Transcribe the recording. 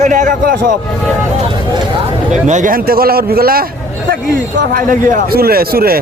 এটা একা কলা সব। নয় গেহানতে গলা হরবি গলা। কি কলা খাই না গিয়া। সুরে সুরে।